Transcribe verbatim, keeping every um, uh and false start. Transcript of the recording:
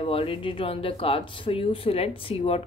I've already drawn the cards for you, so let's see what